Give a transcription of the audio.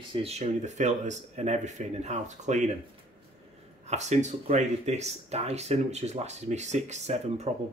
Showing you the filters and everything and how to clean them. I've since upgraded this Dyson, which has lasted me 6, 7, probably.